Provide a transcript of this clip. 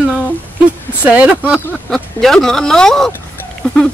No, cero. Yo no.